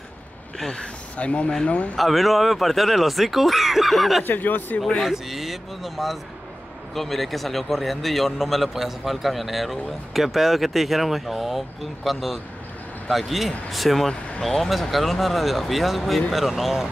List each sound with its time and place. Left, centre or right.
1.1 s speech: left
2.0 s a man's voice: centre
4.2 s speech: left
5.0 s a man's voice: centre
13.7 s a man's voice: centre